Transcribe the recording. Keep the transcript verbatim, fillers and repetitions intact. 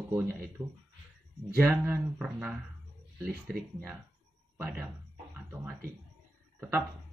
Tokonya itu jangan pernah listriknya padam atau mati. Tetap.